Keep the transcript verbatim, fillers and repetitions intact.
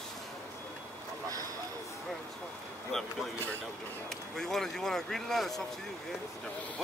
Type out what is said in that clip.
I'm not gonna lie. All right, that's fine. I'm not feeling you right now. But you wanna you wanna agree to that? It's up to you, yeah.